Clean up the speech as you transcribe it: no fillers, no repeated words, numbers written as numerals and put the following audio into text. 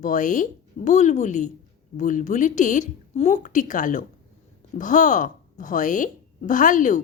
বয়ে বুলবুলি, বুলবুলিটির মুখটি কালো। ভ, ভয়ে ভাল্লুক।